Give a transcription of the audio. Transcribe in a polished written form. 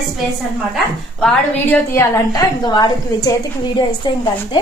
Space అన్నమాట. వాడు video తీయాలంట, ఇంకా వాడికి చేతికి వీడియో ఇస్తే ఇంక అంతే.